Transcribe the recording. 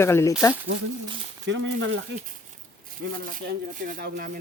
Kaliliit ah. Oh, ganyan. Pero may malalaki. May malalaki ang tinatawag namin.